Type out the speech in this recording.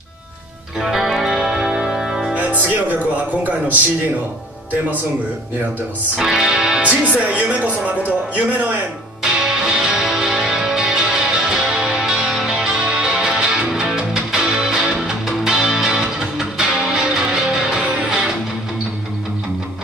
次の曲は今回の CD のテーマソングになってます。人生夢こそ誠、夢の縁。